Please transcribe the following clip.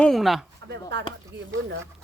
งนะ เอาแบบตาตะกี้บุญเหรอ